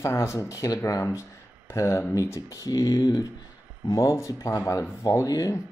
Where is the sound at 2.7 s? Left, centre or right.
Left.